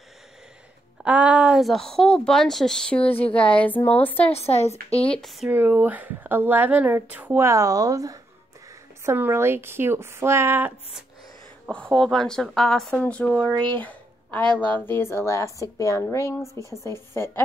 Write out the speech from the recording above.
There's a whole bunch of shoes, you guys. Most are size 8 through 11 or 12. Some really cute flats. A whole bunch of awesome jewelry. I love these elastic band rings because they fit